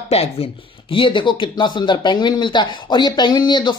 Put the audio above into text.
Penguin. ये देखो कितना सुंदर पेंगुइन मिलता है। और ये पेंगुइन नहीं है दोस्तों।